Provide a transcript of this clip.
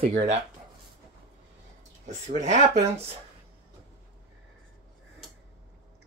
Figure it out. Let's see what happens.